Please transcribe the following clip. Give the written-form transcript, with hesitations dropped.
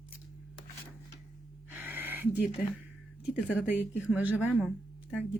Діти. Діти, заради яких ми живемо. Так, діти.